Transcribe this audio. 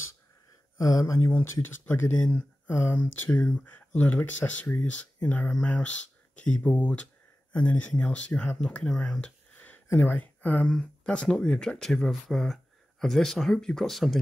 And you want to just plug it in to a lot of accessories, you know, a mouse, keyboard, and anything else you have knocking around. Anyway, that's not the objective of this. I hope you've got something.